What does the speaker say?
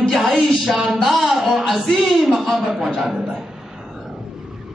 इंतहाई शानदार और अजीम मकाम पर पहुंचा देता है।